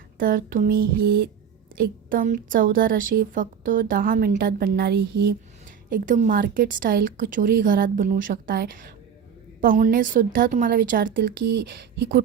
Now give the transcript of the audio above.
तर तुम्ही ही एकदम चवदार अशी फक्त 10 मिनटात बनणारी ही एकदम मार्केट स्टाईल कचोरी घरात बनवू शकताय. पाहुणेसुद्धा तुम्हाला विचारतील की ही कुठं.